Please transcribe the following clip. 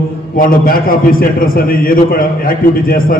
వాళ్ళు back office centres అని ఏదో ఒక యాక్టివిటీ చేస్తారు.